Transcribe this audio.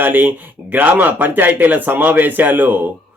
గ్రామ పంచాయతీల సమావేశాలు.